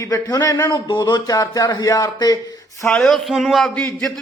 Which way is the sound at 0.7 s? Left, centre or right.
Left.